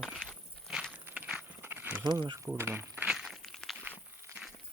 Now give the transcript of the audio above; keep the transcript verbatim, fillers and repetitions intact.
Rozumiesz, kurwa?